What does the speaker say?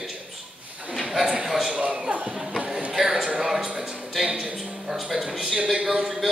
Chips. That's what costs you a lot of money. And carrots are not expensive. Potato chips are expensive. When you see a big grocery bill,